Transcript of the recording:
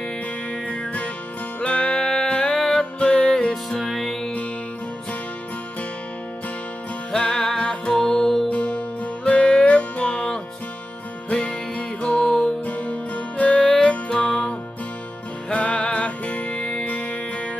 Loudly sings, high holy ones, behold it come. I hear.